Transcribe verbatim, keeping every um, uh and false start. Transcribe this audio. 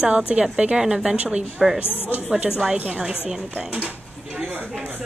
Cell to get bigger and eventually burst, which is why you can't really see anything.